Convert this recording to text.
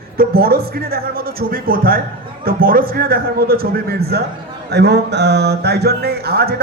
তো বড় স্ক্রিনে দেখার মতো ছবি কোথায়? তো বড় স্ক্রিনে দেখার মতো ছবি মির্জা, এবং তাই জন্যেই আজ এটা।